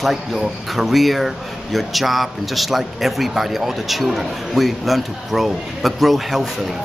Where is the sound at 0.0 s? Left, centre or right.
Centre.